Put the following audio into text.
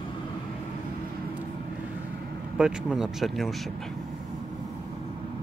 Patrzmy na przednią szybę.